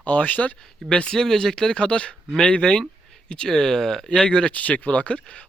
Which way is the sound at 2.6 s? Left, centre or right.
Centre.